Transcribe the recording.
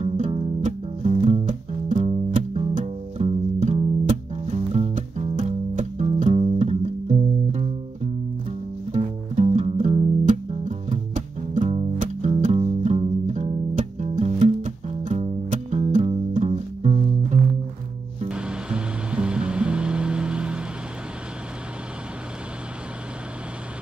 (no speech)